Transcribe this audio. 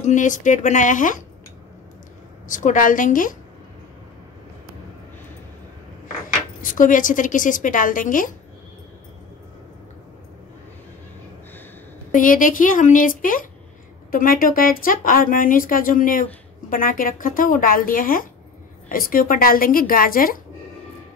हमने स्प्रेड बनाया है, इसको डाल देंगे। इसको भी अच्छे तरीके से इस पे डाल देंगे। तो ये देखिए हमने इस पे टोमेटो केचप और मेयोनीज का जो हमने बना के रखा था वो डाल दिया है। इसके ऊपर डाल देंगे गाजर।